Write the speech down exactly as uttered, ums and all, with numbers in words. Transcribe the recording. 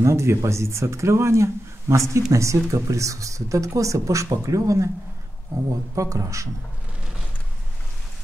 На две позиции открывания. Москитная сетка присутствует. Откосы пошпаклеваны, вот, покрашены.